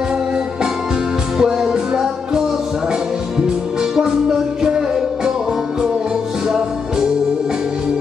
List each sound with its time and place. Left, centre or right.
1.4 s music: centre